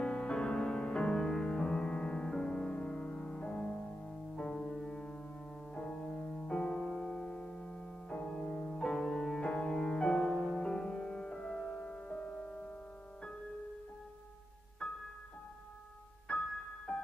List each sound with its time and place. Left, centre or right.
0.0 s music: centre
6.8 s music: centre
8.2 s music: centre
14.8 s music: centre
16.3 s music: left